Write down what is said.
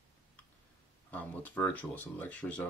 Well, it's virtual, so the lectures